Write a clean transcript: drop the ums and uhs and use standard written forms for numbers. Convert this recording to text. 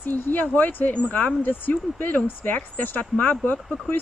Sie hier heute im Rahmen des Jugendbildungswerks der Stadt Marburg begrüßen.